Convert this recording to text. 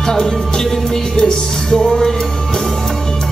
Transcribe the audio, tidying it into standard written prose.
How you've given me this story.